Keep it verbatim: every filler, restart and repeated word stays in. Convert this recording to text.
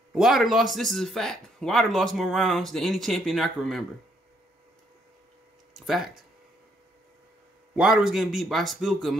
Wilder lost, this is a fact. Wilder lost more rounds than any champion I can remember. Fact. Wilder was getting beat by Szpilka.